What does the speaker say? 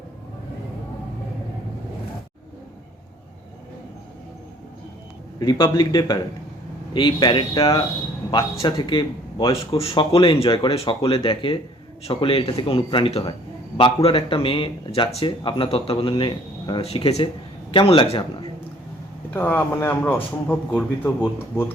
Republic day parade, এই প্যারেডটা বাচ্চা থেকে বয়স্ক সকলে এনজয় করে, সকলে দেখে, সকলে এটা থেকে অনুপ্রাণিত হয়। বাঁকুড়ার একটা মেয়ে যাচ্ছে, আপনার তত্ত্বাবধানে শিখেছে, কেমন লাগছে আপনার? এটা মানে আমরা অসম্ভব গর্বিত বোধ।